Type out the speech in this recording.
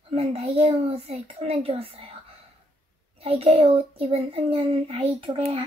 엄마는 날개 옷을 꺼내주었어요. 날개 옷 입은 선녀는 아이 둘의.